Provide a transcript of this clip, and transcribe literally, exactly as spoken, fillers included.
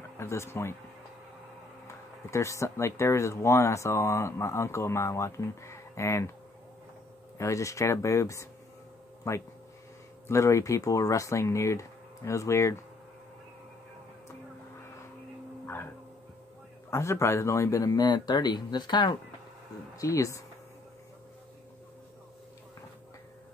At this point. Like there's like there was this one I saw my uncle and I watching, and it was just straight up boobs. Like literally people were wrestling nude. It was weird. I'm surprised it's only been a minute thirty. That's kind of, jeez.